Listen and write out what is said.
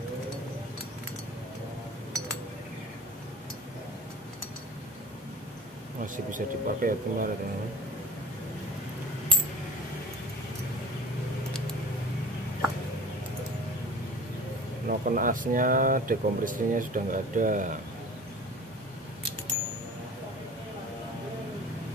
Masih bisa dipakai ya teman-teman. Noken asnya, dekompresinya sudah nggak ada.